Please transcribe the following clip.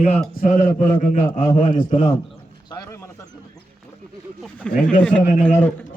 సాదరపూర్వకంగా ఆహ్వానిస్తున్నాం. వెంకటస్వామి అన్న గారు.